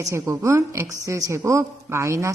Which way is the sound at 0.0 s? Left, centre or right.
Right.